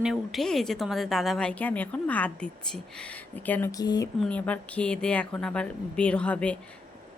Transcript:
উঠে এই যে তোমাদের দাদা ভাইকে আমি এখন ভাত দিচ্ছি, কেন কি উনি আবার খেয়ে দিয়ে এখন আবার বের হবে।